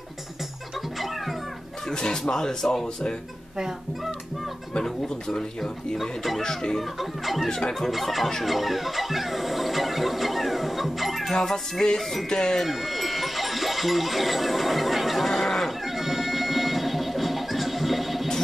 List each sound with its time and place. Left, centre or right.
1.9 s speech: left
2.3 s speech: centre
5.9 s speech: centre
6.4 s speech: left
6.8 s speech: centre
7.4 s speech: centre
7.9 s speech: centre
11.3 s speech: centre
12.5 s sheep: centre
15.3 s neigh: centre
15.9 s music: centre